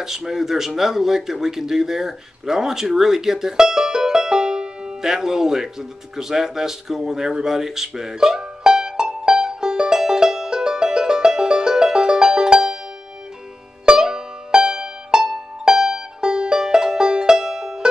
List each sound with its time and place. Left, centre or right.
0.0 s speech: centre
7.4 s music: centre
13.8 s music: centre